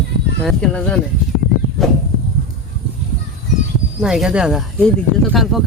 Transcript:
হ্যাঁ, কেন জানে নাইকা দাদা, এই দিক দিয়ে তো কাল।